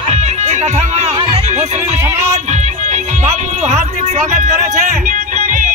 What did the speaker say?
એ કથામાં મુસ્લિમ સમાજ બાપુનું હાર્દિક સ્વાગત કરે છે.